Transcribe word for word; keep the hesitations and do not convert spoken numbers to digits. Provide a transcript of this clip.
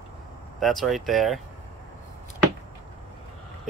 That's right there.